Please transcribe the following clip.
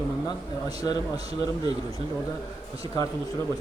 Bakımından aşılarım diye giriyorsunuz. Orada aşı kartı oluştura.